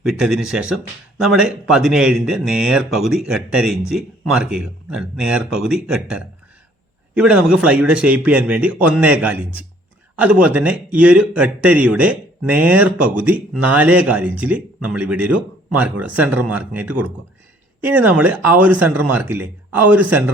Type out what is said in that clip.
വിട്ടതിന് ശേഷം നമ്മുടെ 17-ന്റെ നേർപകുതി 8.5 inch mark ചെയ്യുക. നേർപകുതി 8.5. ഇവിടെ നമുക്ക് ഫ്ലൈയുടെ ഷേപ്പ് ചെയ്യാൻ വേണ്ടി 1.25 ഇഞ്ച്. അതുപോലെ തന്നെ ഈ ഒരു 8.5യുടെ നേർപകുതി 4.25 ഇഞ്ചിൽ നമ്മളിവിടെ ഒരു മാർക്ക് കൊടുക്കുക, സെൻറ്റർ മാർക്കിംഗ് ആയിട്ട് കൊടുക്കുക. ഇനി നമ്മൾ ആ ഒരു സെൻറ്റർ മാർക്കില്ലേ, ആ ഒരു സെൻറ്റർ